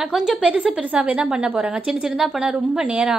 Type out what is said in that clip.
நான் கொஞ்சம் பெருசு பெருசாகவே தான் பண்ண போகிறேங்க. சின்ன சின்னதாக பண்ணால் ரொம்ப நேரம்.